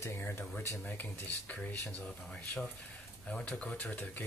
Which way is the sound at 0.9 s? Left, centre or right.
Left.